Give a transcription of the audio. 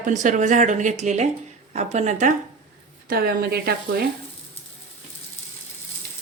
आपण सर्व झाडून घेतलेलं आहे. आपण आता तव्यामध्ये टाकूया.